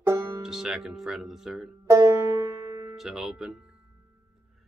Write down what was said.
To second fret of the third, to open.